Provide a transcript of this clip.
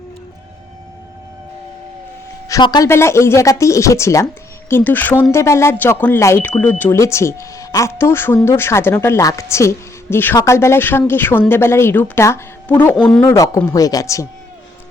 সকালবেলা এই জায়গাতেই এসেছিলাম, কিন্তু সন্ধেবেলা যখন লাইটগুলো জ্বলেছে এত সুন্দর সাজানোটা লাগছে যে সকালবেলার সঙ্গে সন্ধেবেলার এই রূপটা পুরো অন্য রকম হয়ে গেছে।